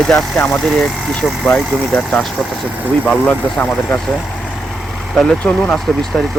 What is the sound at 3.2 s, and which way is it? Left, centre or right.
Speech, left.